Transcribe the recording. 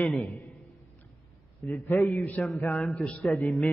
Many. It'd pay you some time to study many.